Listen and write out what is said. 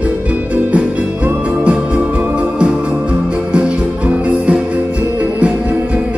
Начинался день.